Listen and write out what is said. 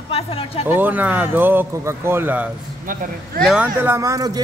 Una, dos Coca-Colas. Levante la mano quien.